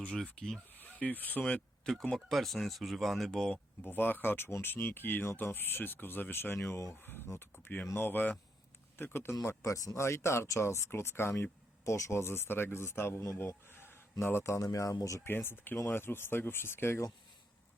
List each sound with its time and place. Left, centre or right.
0.0 s speech: centre
0.8 s speech: left
3.8 s speech: left
15.2 s speech: left